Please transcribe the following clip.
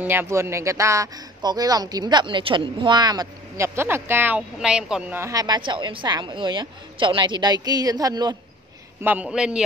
Nhà vườn này người ta có cái dòng tím đậm này chuẩn hoa mà nhập rất là cao. Hôm nay em còn 2-3 chậu em xả mọi người nhé. Chậu này thì đầy ki trên thân luôn. Mầm cũng lên nhiều.